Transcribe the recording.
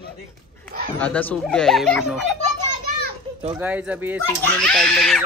आधा सूख गया है ये ब्रूनो। तो गाइस अभी ये सूखने में टाइम लगेगा।